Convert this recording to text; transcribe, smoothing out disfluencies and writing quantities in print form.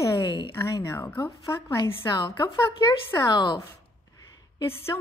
Hey, I know. Go fuck myself. Go fuck yourself. It's still